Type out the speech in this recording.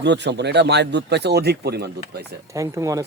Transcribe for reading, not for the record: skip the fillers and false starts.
Growth সম্পন্ন। এটা মায়ের দুধ পাইছে, অধিক পরিমাণ দুধ পাইছে। ঠ্যাং ঠুং অনেক।